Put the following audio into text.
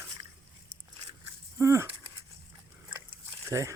ใส่